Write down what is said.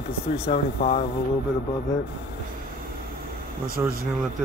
It's 375, a little bit above it. So we're just gonna let this.